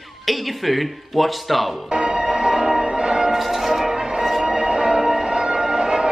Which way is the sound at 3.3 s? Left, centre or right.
Centre.